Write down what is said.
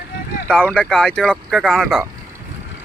ടൗണിന്റെ കാഴ്ചകളൊക്കെ കാണട്ടോ.